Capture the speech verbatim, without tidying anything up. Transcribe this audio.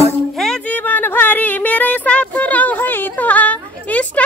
हे जीवनभरि मेरै साथ रौ है त। इष्ट।